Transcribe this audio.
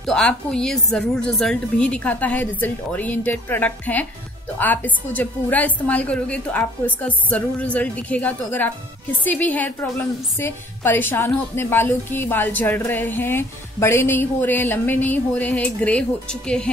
तो आपको ये ज़रूर रिजल्ट भी दिखाता है। Result oriented product है, तो आप इसको जब पूरा इस्तेमाल करोगे तो आपको इसका ज़रूर रिजल्ट दिखेगा। तो अगर आप किसी भी हेयर प्रॉब्लम से परेशान हो, अपने बालों की, बाल झड़ रहे हैं, बड़े नहीं हो रहे हैं, लंबे नहीं हो रहे हैं, ग्रे हो चुके हैं।